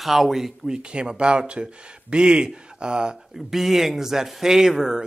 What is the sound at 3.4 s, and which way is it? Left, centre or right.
Speech, centre.